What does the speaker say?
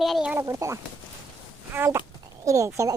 కానీ ఏమైనా గుర్తుందా అంత ఇది.